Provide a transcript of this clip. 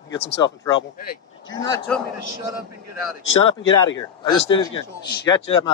He gets himself in trouble. Hey, did you not tell me to shut up and get out of here? Shut up and get out of here. I just did it again. Shut your mouth.